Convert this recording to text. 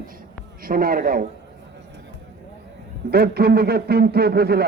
সোনারগাঁও, দক্ষিণ দিকে তিনটি উপজেলা।